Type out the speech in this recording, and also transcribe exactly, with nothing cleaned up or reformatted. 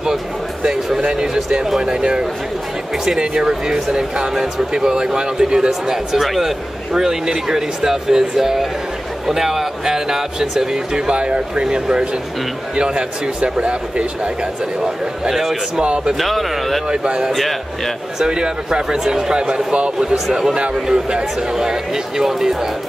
Things from an end user standpoint. I know you, you, we've seen it in your reviews and in comments where people are like, why don't they do this and that? So Right. some of the really nitty gritty stuff is uh, we'll now add an option so if you do buy our premium version, Mm-hmm. you don't have two separate application icons any longer. I know it's That's good. No, small, but people get no, no, that annoyed by that. Yeah, yeah. So we do have a preference, and probably by default we'll just uh, we'll now remove that, so uh, you, you won't need that.